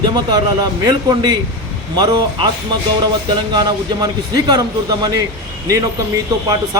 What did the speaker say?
ఉద్యమకారుల మేల్కొండి మరో ఆత్మగౌరవ తెలంగాణ ఉద్యమానికి శ్రీకారం చుడదామని నేనొక్క మీతో పాటు.